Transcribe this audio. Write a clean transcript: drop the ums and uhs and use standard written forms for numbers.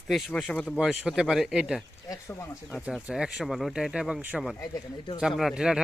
23 মাসের মতো বয়স হতে পারে এটা। এক সমান আছে। আচ্ছা আচ্ছা, এক সমান ওইটা, এটা এবং সমান। এই দেখেন, এটা চামড়া ঢিলা।